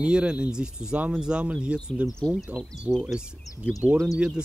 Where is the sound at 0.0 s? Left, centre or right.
Centre.